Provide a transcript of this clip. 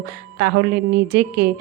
তাহলে নিজেকে।